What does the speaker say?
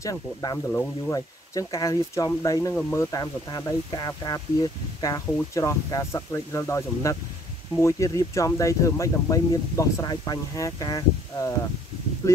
ចឹងព្រោះដាំដំឡូងយូរហើយអញ្ចឹងការរៀបចំដីហ្នឹងក៏មើលតាមសន្តានដីការការពារការហូរច្រោះការសឹករិចរិលដោយសំណឹកមួយទៀតរៀបចំដីធ្វើម៉េចដើម្បីមានដោះស្រាយបញ្ហាការ។